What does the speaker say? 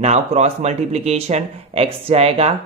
Now cross multiplication, x जाएगा।